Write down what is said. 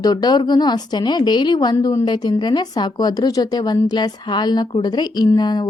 ದೊಡ್ಡವ್ರಿಗೂ ಅಷ್ಟೇನೆ, ಡೈಲಿ ಒಂದು ಉಂಡೆ ತಿಂದ್ರೇನೆ ಸಾಕು. ಅದ್ರ ಜೊತೆ ಒಂದು ಗ್ಲಾಸ್ ಹಾಲನ್ನ ಕುಡಿದ್ರೆ ಇನ್ನು.